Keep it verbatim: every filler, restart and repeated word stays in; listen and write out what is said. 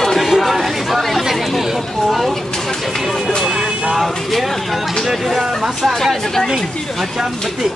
Dia bila dia dah masak kan, dia kuning macam betik.